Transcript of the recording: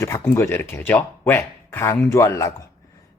바꾼 거죠. 이렇게. 그죠? 왜? 강조하려고.